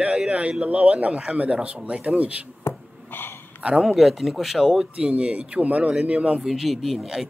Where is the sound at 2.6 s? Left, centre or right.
Left.